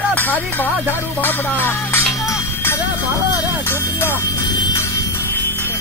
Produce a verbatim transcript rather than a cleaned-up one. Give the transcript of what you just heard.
थारी बा झाड़ू बापड़ा। अरे भाड़ो, अरे छोकरियो।